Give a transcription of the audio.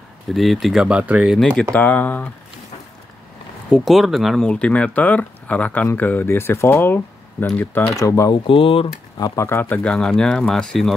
Jadi 3 baterai ini kita ukur dengan multimeter, arahkan ke DC volt, dan kita coba ukur apakah tegangannya masih